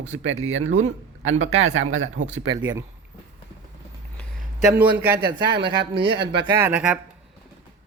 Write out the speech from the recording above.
68 เหรียญลุ้นอัลปาก้า3กษัตริย์68 เหรียญ จำนวนการจัดสร้างนะครับ เนื้ออัลปาก้านะครับ